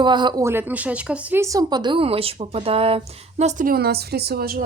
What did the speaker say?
Увага, огляд мішечка з флісом, подивимося, що попадає. На столі у нас флісова.